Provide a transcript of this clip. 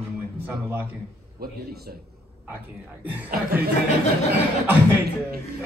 To win. It's time to lock in. What did he say? I can't tell you. I can't tell you.